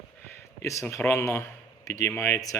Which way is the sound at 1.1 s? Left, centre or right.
Left.